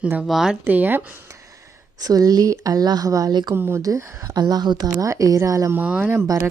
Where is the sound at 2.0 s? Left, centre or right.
Right.